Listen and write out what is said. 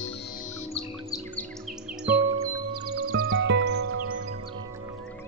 (no speech)